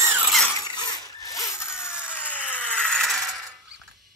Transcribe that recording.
(no speech)